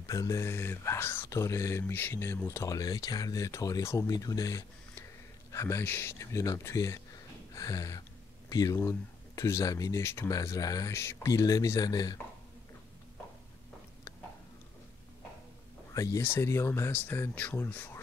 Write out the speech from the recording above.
وقت داره، می‌شینه مطالعه کرده، تاریخ رو می‌دونه، همش نمی‌دونم توی بیرون تو زمینش تو مزرعهش بیل نمی‌زنه. و یه سری هم هستن چون.